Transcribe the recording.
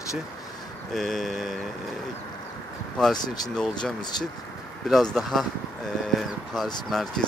Paris'in içinde olacağımız için biraz daha Paris merkez.